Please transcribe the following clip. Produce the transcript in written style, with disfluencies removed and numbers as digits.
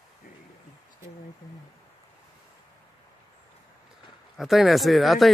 There you go. Stay right there. I think that's it. I think.